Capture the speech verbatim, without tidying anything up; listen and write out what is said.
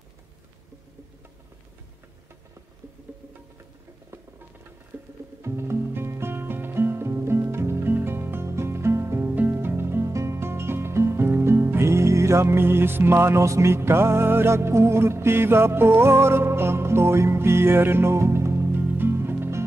Mira mis manos, mi cara curtida por tanto invierno.